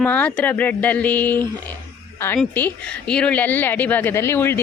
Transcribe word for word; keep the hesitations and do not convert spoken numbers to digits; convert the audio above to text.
ಮಾತ್ರ ಬ್ರೆಡ್ಡಲ್ಲಿ ಅಂಟಿ ಈರುಳ್ಳಿ ಅಲ್ಲೇ ಅಡಿಭಾಗದಲ್ಲಿ ಉಳಿದಿ.